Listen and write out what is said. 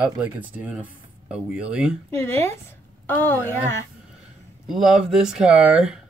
Up like it's doing a wheelie. It is? Oh, yeah. Love this car.